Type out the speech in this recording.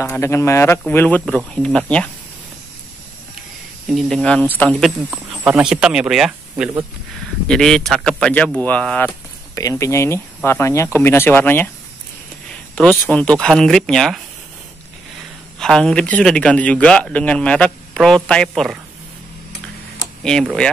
Nah, dengan merek Wilwood bro, ini mereknya. Ini dengan stang jepit warna hitam ya bro ya, Wilwood. Jadi cakep aja buat PNP-nya ini, warnanya, kombinasi warnanya. Terus untuk hand gripnya sudah diganti juga dengan merek Pro Typer. Ini bro ya.